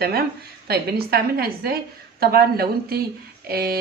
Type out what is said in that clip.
تمام. طيب بنستعملها إزاي؟ طبعا لو انت.